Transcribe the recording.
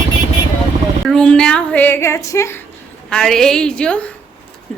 Room নেওয়া হয়ে গেছে। আর এই যে।